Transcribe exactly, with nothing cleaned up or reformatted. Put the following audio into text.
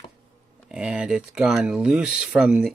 And it's gone loose from the,